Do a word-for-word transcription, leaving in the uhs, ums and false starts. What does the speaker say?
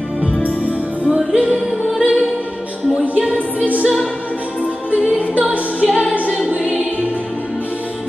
Гори, гори, моя свіча, за тих, хто ще живий.